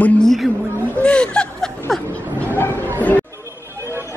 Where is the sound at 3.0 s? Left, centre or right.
Left.